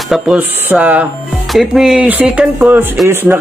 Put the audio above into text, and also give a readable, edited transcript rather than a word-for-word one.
Tapos sa if second course is.